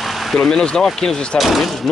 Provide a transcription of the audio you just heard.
Pelo menos não aqui nos Estados Unidos.